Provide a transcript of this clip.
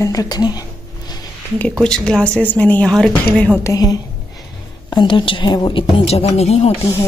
रखने, क्योंकि कुछ ग्लासेस मैंने यहाँ रखे हुए होते हैं, अंदर जो है वो इतनी जगह नहीं होती है।